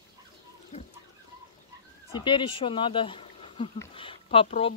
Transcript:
Теперь еще надо попробовать.